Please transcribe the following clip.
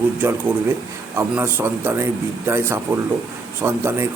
উজ্জ্বল করবে। আপনার সন্তানের বিদ্যায় সাফল্য, সন্তানের।